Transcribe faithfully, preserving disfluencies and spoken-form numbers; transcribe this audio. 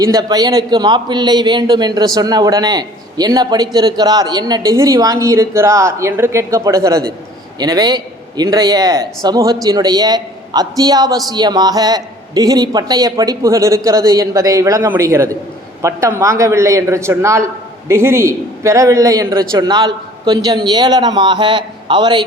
இந்த பையனுக்கு மாப்பிள்ளை வேண்டும் என்று சொன்ன உடனே என்ன படித்திருக்கிறார், என்ன டிகிரி வாங்கியிருக்கிறார் என்று கேட்கப்படுகிறது. எனவே இன்றைய சமூகத்தினுடைய அத்தியாவசியமாக டிகிரி பட்டய படிப்புகள் இருக்கிறது என்பதை விளங்க முடிகிறது. பட்டம் வாங்கவில்லை என்று சொன்னால், டிகிரி பெறவில்லை என்று சொன்னால் கொஞ்சம் ஏளனமாக அவரை.